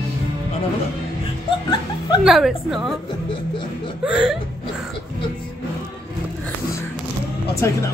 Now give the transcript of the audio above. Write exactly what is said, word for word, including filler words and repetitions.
And have a look. No, it's not. I take it that.